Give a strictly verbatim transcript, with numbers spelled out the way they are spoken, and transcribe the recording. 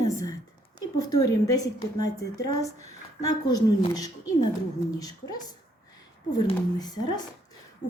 Назад. І повторюємо десять-п'ятнадцять раз на кожну ніжку і на другу ніжку. Раз. Повернулися. Раз.